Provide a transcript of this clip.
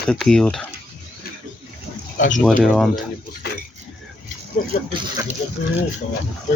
Такий от варіант.